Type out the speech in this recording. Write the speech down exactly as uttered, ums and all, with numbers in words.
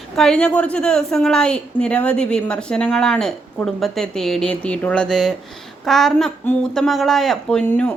കഴിഞ്ഞ കുറച്ച് ദിവസങ്ങളായി നിരവധി വിമർശനങ്ങളാണ് കുടുംബത്തെ തേടിയെത്തിയിട്ടുള്ളത്. കാരണം മൂത്ത മകളായ പൊന്നു.